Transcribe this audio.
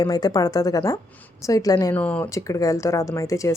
అయితే పడుతుంది కదా. సో ఇట్లా నేను చిక్కుడుకాయలతో రథం అయితే.